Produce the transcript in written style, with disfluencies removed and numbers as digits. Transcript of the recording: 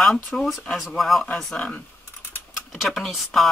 Tools, as well as Japanese style.